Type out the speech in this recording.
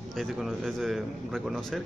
Es de reconocer.